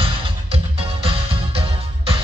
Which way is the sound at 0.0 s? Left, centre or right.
Right.